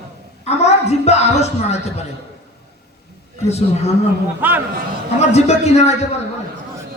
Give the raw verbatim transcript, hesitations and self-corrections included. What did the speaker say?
আমার জিহ্বা আরশ নাড়াইতে পারে। সুবহানাল্লাহ। আমার জিহ্বা কি নাড়াইতে পারে বলেন?